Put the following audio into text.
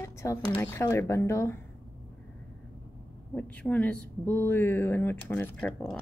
Can't tell from my color bundle which one is blue and which one is purple.